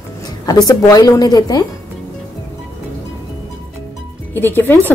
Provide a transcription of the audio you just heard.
अब इसे बॉईल होने देते हैं। ये देखिए फ्रेंड्स,